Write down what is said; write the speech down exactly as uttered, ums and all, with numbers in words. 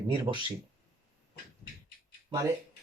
নির্ভরশীল। মানে।